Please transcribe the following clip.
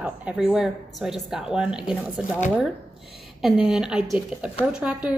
Out everywhere, so I just got one. Again, it was $1. And then I did get the protractor.